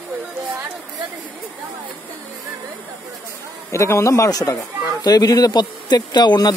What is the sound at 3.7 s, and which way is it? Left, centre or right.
Speech, left.